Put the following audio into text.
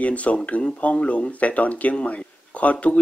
ယိုၼ်ႈသူင်ႇထိုင်ၽွင်းလူင်ၸႄႈတွၼ်ႈၵဵင်းမႂ်ႇ။ ၶေႃႈတုၵ်း